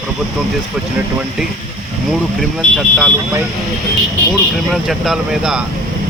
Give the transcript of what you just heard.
ప్రభుత్వం తీసుకొచ్చినటువంటి మూడు క్రిమినల్ చట్టాల మీద.